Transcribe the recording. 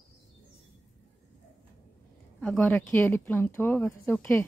Agora que ele plantou, vai fazer o quê?